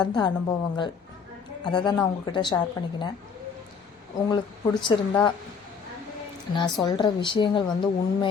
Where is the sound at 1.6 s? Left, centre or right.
Centre.